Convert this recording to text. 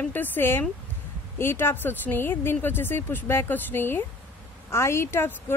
To same ఈ tops వచ్చినాయి. దీనికి వచ్చేసి పుష్ బ్యాక్ వచ్చినాయి. ఆ ఈ టాప్స్ కూడా.